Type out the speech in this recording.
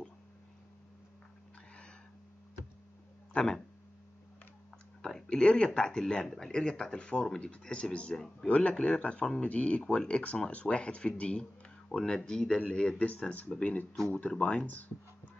تمام. طيب ال area بتاعت ال land بقى، ال area بتاعت ال farm دي بتتحسب إزاي؟ بيقول لك ال area بتاعت ال farm دي equal X ناقص 1 في ال D. قلنا ال D ده اللي هي ال distance ما بين ال two turbines.